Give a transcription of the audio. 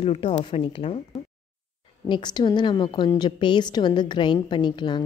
விட்டு ஆஃப் பண்ணிக்கலாம். நெக்ஸ்ட்டு வந்து நம்ம கொஞ்சம் பேஸ்ட்டு வந்து கிரைண்ட் பண்ணிக்கலாங்க.